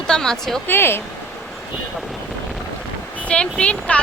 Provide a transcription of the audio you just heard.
বোতাম আছে, ওকে, same print.